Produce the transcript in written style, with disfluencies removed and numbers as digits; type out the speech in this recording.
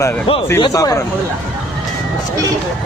பசியில் சாப்பிட்றேன்.